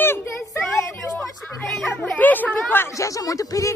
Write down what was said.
É sério. O bicho ficou... Gente, é muito perigoso.